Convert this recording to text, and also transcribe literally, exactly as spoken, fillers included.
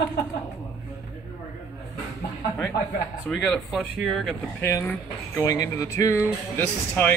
All right, so we got it flush here, got the pin going into the tube. This is tight.